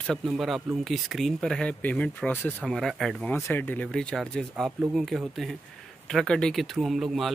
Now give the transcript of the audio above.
सब नंबर आप लोगों की स्क्रीन पर है। पेमेंट प्रोसेस हमारा एडवांस है, डिलीवरी चार्जेस आप लोगों के होते हैं। ट्रक अड्डे के थ्रू हम लोग माल।